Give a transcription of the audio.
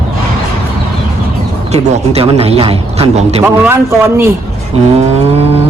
แกบอกตั้งแต่วันไหนยาย ท่านบอกตั้งแต่วันไหน บอกวันก่อนนี่ อ๋อ